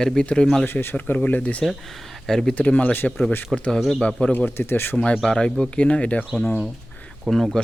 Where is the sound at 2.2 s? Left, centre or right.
Centre.